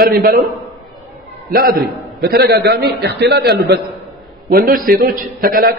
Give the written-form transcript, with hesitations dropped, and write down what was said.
የሚባለው لا أدري በተደጋጋሚ اختلاط ያሉበት ወንዶች ሴቶች ተቀላቅለው።